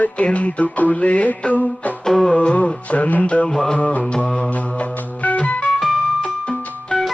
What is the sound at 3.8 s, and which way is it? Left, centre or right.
Music, left.